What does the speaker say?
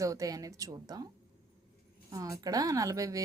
అవుతాయి అనేది చూద్దాం. ఇక్కడ 40,000.